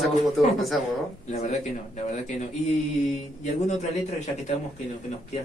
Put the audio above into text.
Como todos pensamos, ¿no? La verdad que no, la verdad que no. ¿Y alguna otra letra, ya que estamos, que nos quieras?